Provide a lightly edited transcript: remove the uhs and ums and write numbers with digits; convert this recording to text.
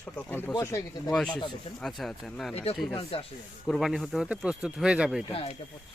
ছোট, কিন্তু বয়স হয়ে গেছে, মাথা বয়স হয়েছে। দেখেন। আচ্ছা আচ্ছা, না না, ঠিক আছে। এটা কুরবানিতে আসে যাবে। কোরবানি হতে হতে প্রস্তুত হয়ে যাবে এটা। হ্যাঁ, এটা।